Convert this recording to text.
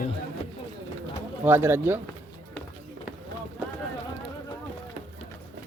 વાત રાખજો.